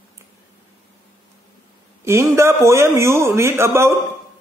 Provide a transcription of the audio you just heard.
In the poem you read about.